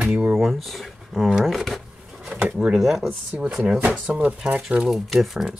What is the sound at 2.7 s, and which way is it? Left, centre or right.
Speech, centre.